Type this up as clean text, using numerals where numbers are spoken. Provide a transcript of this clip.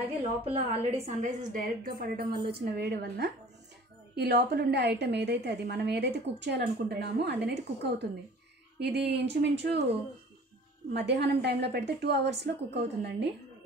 అలాగే లోపల already sun rises డైరెక్ట్గా పడటం వల్ల వచ్చిన వేడి వల్ల ఈ లోపల ఉండే ఐటమ్ ఏదైతే అది మనం ఏదైతే కుక్ చేయాలనుకుంటున్నామో అది అనేది కుక్ అవుతుంది. ఇది ఇంచుమించు మధ్యాహ్నం టైంలో పెడితే 2 అవర్స్లో కుక్ అవుతుందండి.